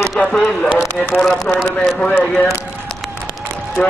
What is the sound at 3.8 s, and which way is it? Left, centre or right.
Speech, left.